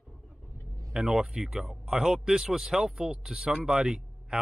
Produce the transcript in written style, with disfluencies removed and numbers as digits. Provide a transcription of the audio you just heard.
And off you go. I hope this was helpful to somebody.